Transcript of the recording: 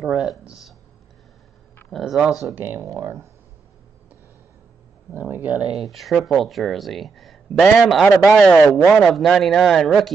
Reds. That is also game worn. Then we got a triple jersey. Bam Adebayo, 1 of 99, rookie.